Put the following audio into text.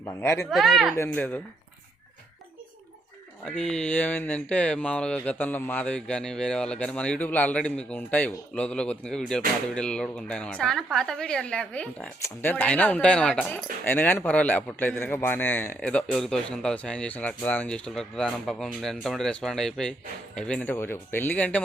బంగారు ఇంతనే రూల్ ఏం లేదు. అది ఏమైందంటే మామూలుగా గతంలో మాధవికి కానీ వేరే వాళ్ళకి కానీ మన యూట్యూబ్లో ఆల్రెడీ మీకు ఉంటాయి, లోతులోకి వచ్చిన వీడియోలు పాత వీడియోలు కూడా ఉంటాయి అనమాట. చాలా పాత వీడియోలు అవి. ఉంటాయి అంటే అయినా ఉంటాయన్నమాట. అయినా కానీ పర్వాలేదు, అప్పట్లో అయితే కనుక బాగానే ఏదో ఎవరికి తోచినంత సాయం చేసిన, రక్తదానం చేసిన రక్తదానం పాపం వెంటనే రెస్పాండ్ అయిపోయిందంటే ఒక పెళ్ళి కంటే.